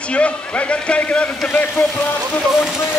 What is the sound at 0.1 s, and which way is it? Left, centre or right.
A man's voice, left.